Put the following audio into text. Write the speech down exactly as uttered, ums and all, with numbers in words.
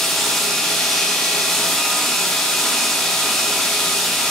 (no speech)